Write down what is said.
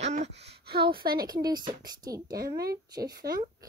health, and it can do 60 damage, I think.